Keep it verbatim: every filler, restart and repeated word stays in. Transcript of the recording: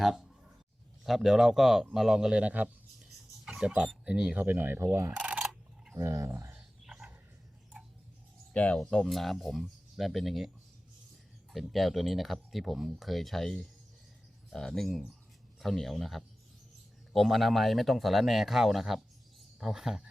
ครับ ครับเดี๋ยวเราก็มาลองกันเลยนะครับ จะปรับไอ้นี่เข้าไปหน่อยเพราะว่า แก้วต้มน้ำผมได้เป็นอย่างนี้ เป็นแก้วตัวนี้นะครับ ที่ผมเคยใช้ นึ่งข้าวเหนียวนะครับ กรมอนามัยไม่ต้องสารแหนเข้านะครับ เพราะว่า